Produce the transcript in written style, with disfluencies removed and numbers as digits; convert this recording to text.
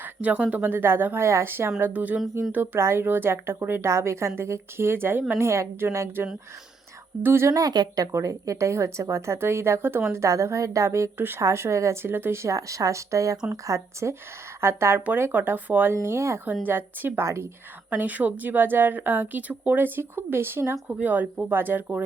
যখন তোমাদের দাদাভাই আসে, আমরা দুজন কিন্তু প্রায় রোজ একটা করে ডাব এখান থেকে খেয়ে যাই, মানে একজন একজন, দুজনে এক একটা করে, এটাই হচ্ছে কথা। তো এই দেখো তোমাদের দাদাভাইয়ের ডাবে একটু শ্বাস হয়ে গেছিলো, তো এই শ্বাসটাই এখন খাচ্ছে। আর তারপরে কটা ফল নিয়ে এখন যাচ্ছি বাড়ি। মানে সবজি বাজার কিছু করেছি, খুব বেশি না, খুবই অল্প বাজার করে।